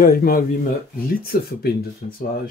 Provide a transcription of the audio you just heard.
Ich mal, wie man Litze verbindet. Und zwar